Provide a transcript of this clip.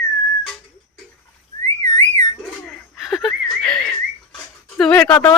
তুমি কত।